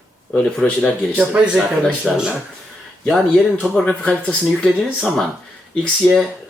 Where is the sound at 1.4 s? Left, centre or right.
Centre.